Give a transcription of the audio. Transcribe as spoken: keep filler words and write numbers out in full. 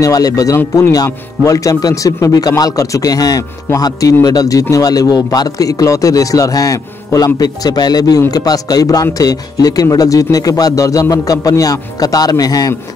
वाले Bajrang Poonia world championship में भी कमाल कर चुके हैं। वहां तीन मेडल जीतने वाले वो भारत के इकलौते रेसलर हैं। ओलंपिक से पहले भी उनके पास कई ब्रांड थे, लेकिन मेडल जीतने के बाद दर्जन भर कंपनियां कतार में हैं।